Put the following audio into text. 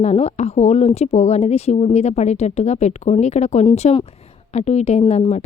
ఆ హోల్ నుంచి పొగ అనేది శివుడి మీద పడేటట్టుగా పెట్టుకోండి. ఇక్కడ కొంచెం అటు ఇటు అయిందనమాట.